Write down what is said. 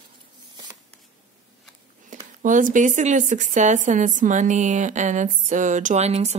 Well, it's basically success and it's money and it's joining some